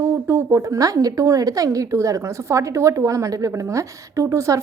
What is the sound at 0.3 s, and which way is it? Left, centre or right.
A woman's voice, right.